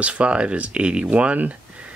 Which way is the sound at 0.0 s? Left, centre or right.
Right.